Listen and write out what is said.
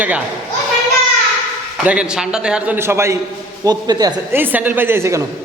টাকা। দেখেন সান্ডা দেখার জন্য সবাই ওত পেতে আছে। এই স্যান্ডেল পাই দিয়েছে কেন?